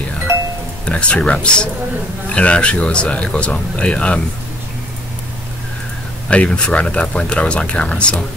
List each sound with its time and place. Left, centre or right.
0.8 s speech: centre
6.2 s speech: left